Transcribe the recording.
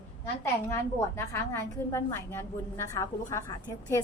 งานแต่งงานบวชนะคะ งานขึ้นบ้านใหม่งานบุญนะคะ คุณลูกค้าขาเท